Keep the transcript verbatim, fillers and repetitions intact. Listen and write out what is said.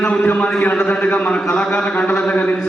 ఉద్యమానికి అండదండగా, మన కళాకారులకు అండదండగా నిలిచిన.